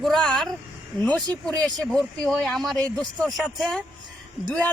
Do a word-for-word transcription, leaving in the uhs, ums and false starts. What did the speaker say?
বগুড়ার নসিপুরে এসে ভর্তি হয় আমার এই দোস্তর সাথে। দুই।